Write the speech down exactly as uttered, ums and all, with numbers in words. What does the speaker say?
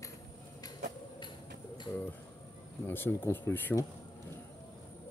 Euh, l'ancienne construction.